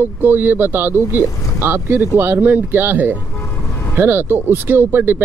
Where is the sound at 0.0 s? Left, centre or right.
Right.